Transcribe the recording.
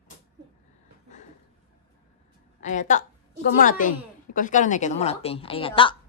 ありがとう。これもらっていい？これ光るんだけどもらっていい？ありがとう。